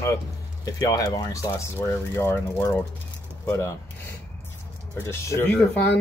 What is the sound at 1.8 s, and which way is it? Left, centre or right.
Speech, left.